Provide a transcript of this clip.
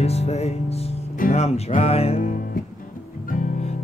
Face, and I'm trying.